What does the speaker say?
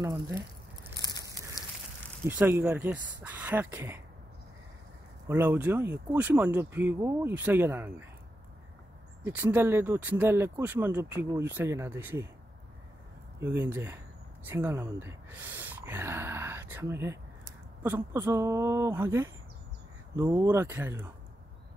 나무인데 잎사귀가 이렇게 하얗게 올라오죠. 이게 꽃이 먼저 피고 잎사귀가 나는 거예요. 진달래도 진달래 꽃이 먼저 피고 잎사귀 나듯이 여기 이제 생강나무인데, 야, 참 이게 뽀송뽀송하게 노랗게 아주.